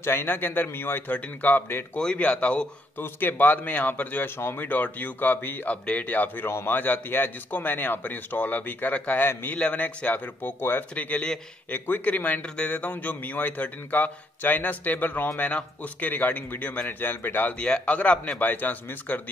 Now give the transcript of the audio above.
China के अंदर MIUI 13 का अपडेट कोई भी आता हो तो उसके बाद में यहाँ पर जो है Xiaomi.u का भी अपडेट या फिर रोम आ जाती है, जिसको मैंने यहाँ पर इंस्टॉल अभी कर रखा है Mi 11X या फिर Poco F3 के लिए। एक क्विक रिमाइंडर दे देता हूँ, जो MIUI 13 का China stable ROM है ना, उसके रिगार्डिंग वीडियो मैंने चैनल पे डाल दिया है। अगर आपने by chance miss कर दी।